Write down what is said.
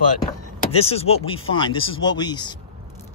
But this is what we find. This is what we